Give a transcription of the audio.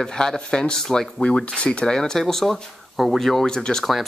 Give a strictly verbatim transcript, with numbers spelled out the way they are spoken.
Have had a fence like we would see today on a table saw, or would you always have just clamped?